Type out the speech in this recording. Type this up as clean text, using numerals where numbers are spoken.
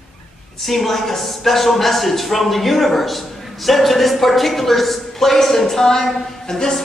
It seemed like a special message from the universe, sent to this particular place and time, and this